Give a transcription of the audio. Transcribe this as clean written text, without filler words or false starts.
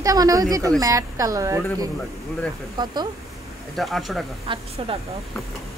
এটা মানে হচ্ছে একটু ম্যাট কালার আর কি। গোল্ডের মতো লাগে, গোল্ডের এফেক্ট। কত? এটা 800 টাকা। 800 টাকা।